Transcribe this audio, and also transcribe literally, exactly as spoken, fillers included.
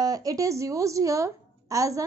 It is used here as an.